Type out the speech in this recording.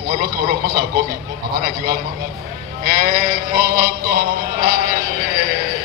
Wọn lọ́kàn ọlọ́run mọ́sà kọ́ mi, àbá náà ti wá gbọ́n. Ẹ fọkàn balẹ̀.